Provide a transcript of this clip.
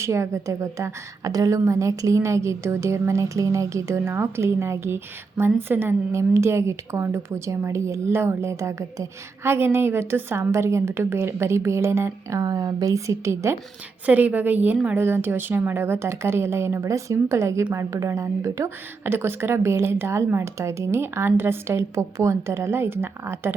ಖುಷಿ ಆಗುತ್ತೆ ಗೊತ್ತಾ? ಅದರಲ್ಲೂ ಮನೆ ಕ್ಲೀನಾಗಿದ್ದು, ದೇವ್ರ ಮನೆ ಕ್ಲೀನಾಗಿದ್ದು, ನಾವು ಕ್ಲೀನಾಗಿ ಮನಸ್ಸನ್ನು ನೆಮ್ಮದಿಯಾಗಿ ಇಟ್ಕೊಂಡು ಪೂಜೆ ಮಾಡಿ ಎಲ್ಲ ಒಳ್ಳೆಯದಾಗುತ್ತೆ. ಹಾಗೆಯೇ ಇವತ್ತು ಸಾಂಬಾರಿಗೆ ಅಂದ್ಬಿಟ್ಟು ಬರೀ ಬೇಳೆನ ಬೇಯಿಸಿಟ್ಟಿದ್ದೆ. ಸರಿ, ಇವಾಗ ಏನು ಮಾಡೋದು ಅಂತ ಯೋಚನೆ ಮಾಡುವಾಗ ತರಕಾರಿ ಎಲ್ಲ ಏನು ಬೇಡ, ಸಿಂಪಲಾಗಿ ಮಾಡಿಬಿಡೋಣ ಅಂದ್ಬಿಟ್ಟು ಅದಕ್ಕೋಸ್ಕರ ಬೇಳೆ ದಾಲ್ ಮಾಡ್ತಾಯಿದ್ದೀನಿ. ಆಂಧ್ರ ಸ್ಟೈಲ್ ಪಪ್ಪು ಅಂತಾರಲ್ಲ, ಇದನ್ನು ಆ ಥರ.